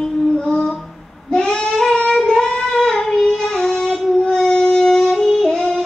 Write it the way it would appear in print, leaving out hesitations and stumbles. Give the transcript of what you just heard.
Jingle bells.